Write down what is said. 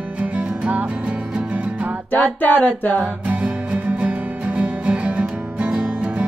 Up, da da da da.